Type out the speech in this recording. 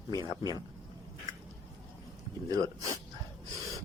เมี่ยงครับเมี่ยง ยิ้มได้หลด